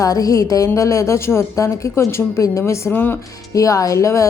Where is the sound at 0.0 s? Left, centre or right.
Left.